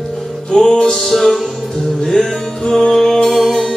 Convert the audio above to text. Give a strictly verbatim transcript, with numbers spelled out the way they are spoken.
陌生的脸孔。